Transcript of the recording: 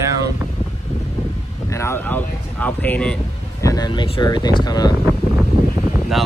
Down, and I'll paint it and then make sure everything's kind of not.